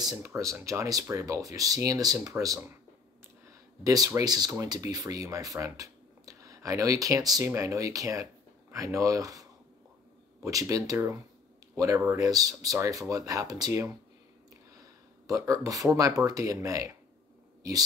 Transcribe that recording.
In prison, Johnny Sprable, if you're seeing this in prison, this race is going to be for you, my friend. I know you can't see me. I know you can't. I know what you've been through, whatever it is. I'm sorry for what happened to you. But before my birthday in May, you